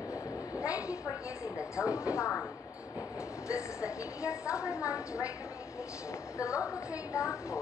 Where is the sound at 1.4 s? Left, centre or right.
Left.